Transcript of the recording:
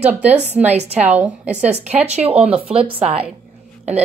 Up this nice towel. It says, catch you on the flip side. And then